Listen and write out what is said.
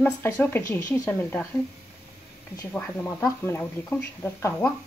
ما سقيتوها كتجي هشيشه من الداخل، كتجي فواحد المذاق ما نعاود لكمش. هذا القهوة.